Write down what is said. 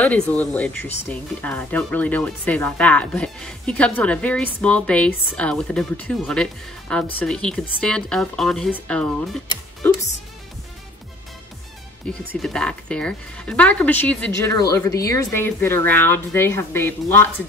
Is a little interesting. Don't really know what to say about that, but he comes on a very small base with a number 2 on it, so that he can stand up on his own. Oops. You can see the back there. And Micromachines in general, over the years they have been around, they have made lots of